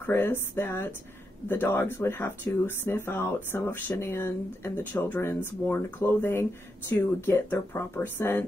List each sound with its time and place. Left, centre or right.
0.1 s speech: left